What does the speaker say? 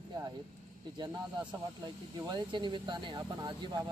आहेत की ज्यांना आज असं वाटलं की दिवाळीच्या निमित्ताने आपण आजी बाबा.